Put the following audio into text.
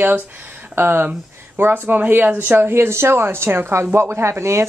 We're also going. He has a show. He has a show on his channel called What Would Happen If.